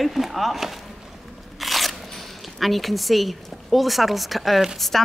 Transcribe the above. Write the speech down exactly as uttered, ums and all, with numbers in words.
Open it up and you can see all the saddles uh, stand.